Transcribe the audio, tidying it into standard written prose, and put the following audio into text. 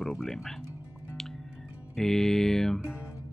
problema.